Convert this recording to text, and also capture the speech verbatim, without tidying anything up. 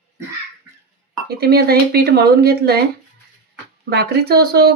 इथे मी आता हे पीठ मळून घेतलं आहे. भाकरीचं असो.